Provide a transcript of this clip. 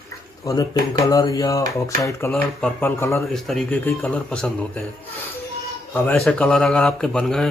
उन्हें pink colour या oxide colour, purple colour, इस तरीके के कलर पसंद होते हैं। अब ऐसे कलर अगर आपके बन गए।